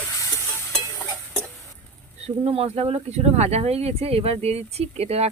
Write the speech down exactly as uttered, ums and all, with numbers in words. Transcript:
শুকনো মশলাগুলো কিছুটা ভাজা হয়ে গেছে, এবার দিয়ে দিচ্ছি কেটে।